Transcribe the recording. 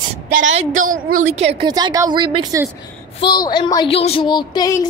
That I don't really care because I got remixes full in my usual things.